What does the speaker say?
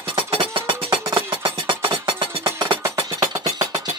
(no speech)